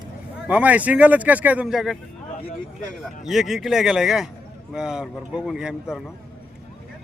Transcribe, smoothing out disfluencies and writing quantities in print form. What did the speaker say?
मामा, हे सिंगलच कसं काय तुमच्याकडे? एक इकल्या गेलाय काय? बरं बरं, बघून घ्या मित्रांनो.